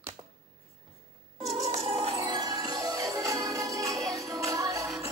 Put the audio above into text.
(no speech)